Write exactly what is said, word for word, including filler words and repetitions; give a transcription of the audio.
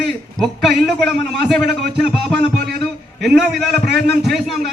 ఒక్క ఇల్లు కూడా మన మాసాయిపేటకు వచ్చిన పాపాన పోలేదు. ఎన్నో విధాల ప్రయత్నం చేసినాం.